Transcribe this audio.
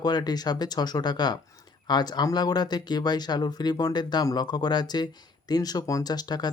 Quality হিসাবে 600 টাকা। আজ আমলাগোড়াতে K22 আলুর ফ্রি বন্ডের দাম লক্ষ্য করা যাচ্ছে 350 টাকা।